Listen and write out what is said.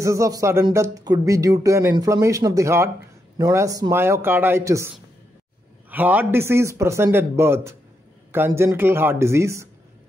Cases of sudden death could be due to an inflammation of the heart known as myocarditis. Heart disease present at birth, congenital heart disease.